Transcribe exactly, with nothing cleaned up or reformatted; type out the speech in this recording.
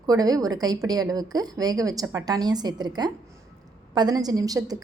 கூடவே ஒரு கைப்பிடி அளவுக்கு வேக வச்ச பட்டாணியும் சேர்த்துருக்கேன். பதினஞ்சு நிமிஷத்துக்கு.